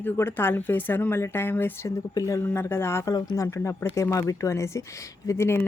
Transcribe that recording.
కూడా తాలింపు వేసాను. మళ్ళీ టైం వేస్ట్ ఎందుకు, పిల్లలు ఉన్నారు కదా, ఆకలి అవుతుంది అంటుండే అప్పటికే మా బిట్టు అనేసి. ఇది నేను.